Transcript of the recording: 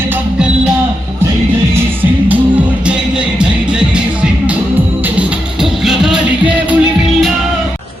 ಬಗ್ಗಲ್ಲ. ಜೈ ಜೈ Sindhu, ಜೈ ಜೈ ಜೈ ಜೈ Sindhu. ಉಗ್ರದಾಳಿಗೆ ಉಳಿವಿಲ್ಲ.